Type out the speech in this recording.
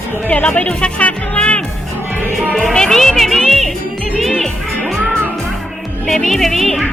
เดี๋ยวเราไปดูshark shark ข้างล่าง Baby, baby, baby, baby, baby.